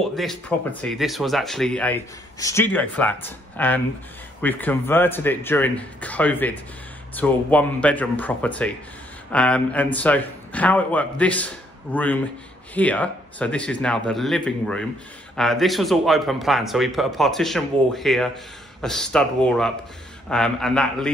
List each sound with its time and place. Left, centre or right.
0.0 s speech: centre